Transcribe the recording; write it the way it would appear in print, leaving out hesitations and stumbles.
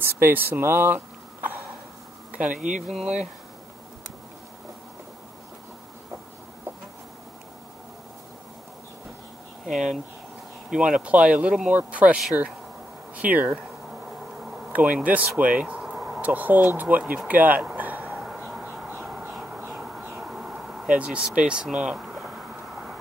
Space them out kind of evenly. And you want to apply a little more pressure here, going this way, to hold what you've got as you space them out.